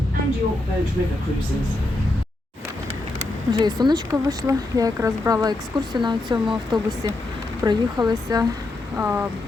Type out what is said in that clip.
And York Boat River Cruises. Вже і сонечко вийшло. Я якраз брала екскурсію на цьому автобусі. Проїхалися.